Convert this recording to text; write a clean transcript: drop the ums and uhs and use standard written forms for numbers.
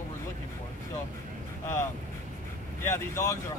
We're looking for. So, yeah, these dogs are